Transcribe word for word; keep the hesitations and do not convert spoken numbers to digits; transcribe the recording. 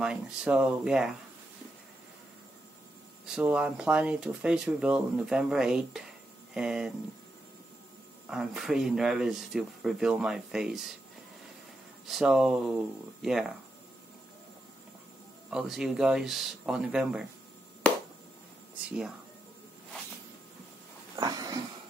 Mine. So yeah. So I'm planning to face reveal on November eighth, and I'm pretty nervous to reveal my face. So yeah, I'll see you guys on November. See ya.